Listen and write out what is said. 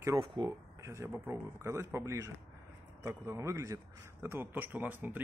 Маркировку сейчас я попробую показать поближе. Так вот она выглядит. Это вот то, что у нас внутри.